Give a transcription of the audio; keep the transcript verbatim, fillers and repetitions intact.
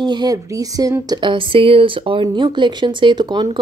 है recent sales और new collection से, तो कौन।